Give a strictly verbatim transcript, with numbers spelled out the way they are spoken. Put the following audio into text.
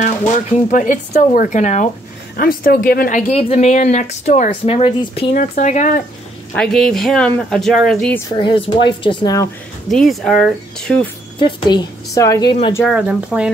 Not working, but it's still working out. I'm still giving. I gave the man next door. So remember these peanuts I got? I gave him a jar of these for his wife just now. These are two fifty. So I gave him a jar of them planters.